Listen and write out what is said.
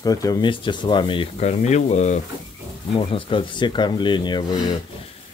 Сказать, я вместе с вами их кормил. Можно сказать, все кормления вы.